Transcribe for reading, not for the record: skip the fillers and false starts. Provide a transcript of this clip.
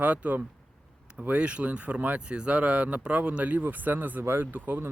Багато вийшло інформації. Зараз направо-наліво все називають духовним.